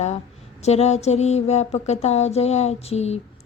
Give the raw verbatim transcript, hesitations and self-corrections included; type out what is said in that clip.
चराचरी व्यापकता जयाची.